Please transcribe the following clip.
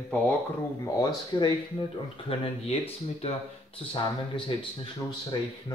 Baugruben ausgerechnet und können jetzt mit der zusammengesetzten Schlussrechnung